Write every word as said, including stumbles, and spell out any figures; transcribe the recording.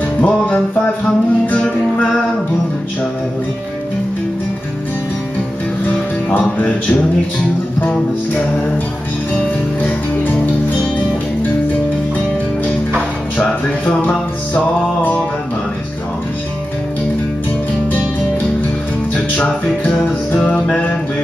More than five hundred man, woman, child, on their journey to the promised land. Traveling for months, all their money's gone. To traffickers, the men.